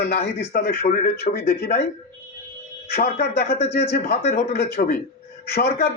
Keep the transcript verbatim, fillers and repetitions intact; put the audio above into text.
নাহিদ ইসলামের শরীরের ছবি দেখি নাই। সরকার দেখাতে চেয়েছে ভাতের হোটেলের ছবি। সরকার।